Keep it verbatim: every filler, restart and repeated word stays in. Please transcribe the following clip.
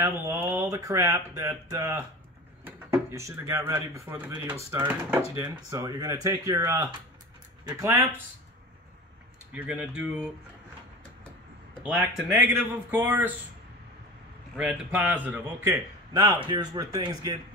All the crap that uh, you should have got ready before the video started, but you didn't. So you're gonna take your, uh, your clamps. You're gonna do black to negative, of course, red to positive. Okay, now here's where things get